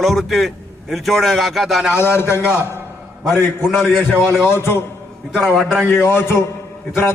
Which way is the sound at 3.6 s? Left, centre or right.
Centre.